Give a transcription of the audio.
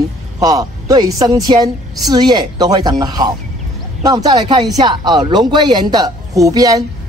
对于升迁事业都非常的好。那我们再来看一下啊，龙龟岩的虎边。